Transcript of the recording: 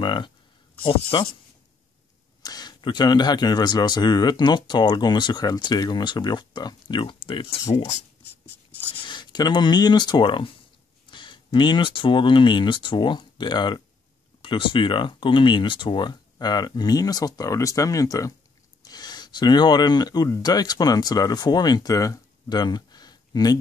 Med 8. Det här kan vi faktiskt lösa i huvudet. Något tal gånger sig själv 3 gånger ska bli 8. Jo, det är 2. Kan det vara minus 2 då? Minus 2 gånger minus 2, det är plus 4. Gånger minus 2 är minus 8 och det stämmer ju inte. Så när vi har en udda exponent sådär, då får vi inte den.